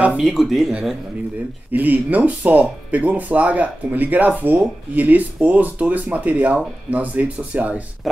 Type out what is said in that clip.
Amigo dele, né? Amigo dele. Ele não só pegou no flagra, como ele gravou e ele expôs todo esse material nas redes sociais.